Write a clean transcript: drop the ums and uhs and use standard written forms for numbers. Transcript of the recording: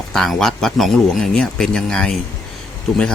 ต่างวัดวัดหนองหลวงอย่างเงี้ยเป็นยังไง ถูกไหมครับ